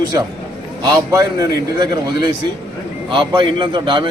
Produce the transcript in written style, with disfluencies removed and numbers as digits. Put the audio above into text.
చూశాం. ఆ అబ్బాయిని నేను ఇంటి దగ్గర వదిలేసి ఆ అబ్బాయి ఇల్లంతా డ్యామేజ్.